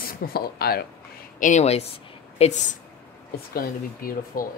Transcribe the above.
Small, I don't. Anyways, it's going to be beautiful.